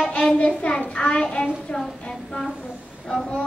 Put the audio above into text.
Am the sun. I am strong and powerful. The whole